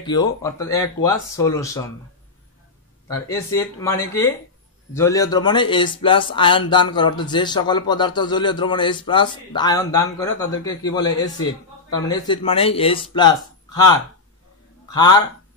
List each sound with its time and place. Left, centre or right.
0.0 s speech: centre
3.3 s speech: centre